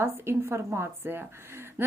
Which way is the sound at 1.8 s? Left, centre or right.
Right.